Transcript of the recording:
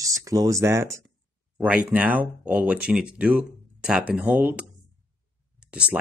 Just close that. Right now, all what you need to do, tap and hold, just like.